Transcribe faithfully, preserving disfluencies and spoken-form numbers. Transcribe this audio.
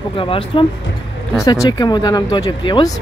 Poglavarstvom. I sad čekamo da nam dođe prijevoz.